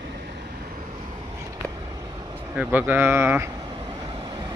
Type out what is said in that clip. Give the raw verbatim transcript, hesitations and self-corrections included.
हे बघा.